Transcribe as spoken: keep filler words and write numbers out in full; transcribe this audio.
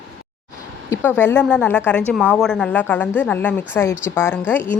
இப்போ வெல்லம்லாம் நல்லா கரைஞ்சி மாவோட நல்லா கலந்து நல்லா மிக்ஸ் ஆகிடுச்சு பாருங்கள்.